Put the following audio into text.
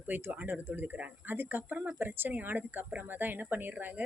போய் ஆண்டவரை தொழுதுக்கிறாங்க. அதுக்கப்புறமா பிரச்சனை ஆனதுக்கு அப்புறமா தான் என்ன பண்ணிடுறாங்க?